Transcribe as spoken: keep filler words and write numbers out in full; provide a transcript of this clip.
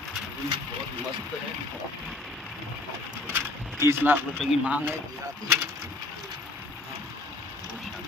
बहुत मस्त है। तीस लाख रुपए की मांग है।